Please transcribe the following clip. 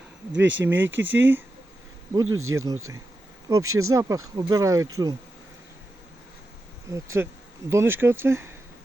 Дві сімейки ці будуть з'єднувати. Общий запах, обираю цю, це донышко оце.